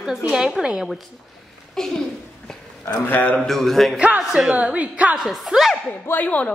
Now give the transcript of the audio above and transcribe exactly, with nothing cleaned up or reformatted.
Cause he ain't playing with you. I'm had them dudes hanging. We caught you, love. We caught you slipping. Boy, you on a